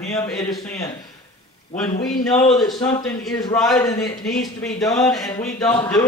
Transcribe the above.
Him, it is sin. When we know that something is right and it needs to be done and we don't do